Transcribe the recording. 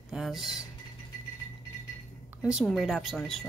There's some weird apps on his phone.